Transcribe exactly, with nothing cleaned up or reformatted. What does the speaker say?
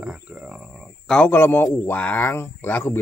Kau kalau mau uang, lah aku.